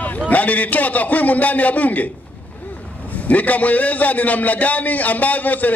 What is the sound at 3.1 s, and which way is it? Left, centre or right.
A man's voice, left.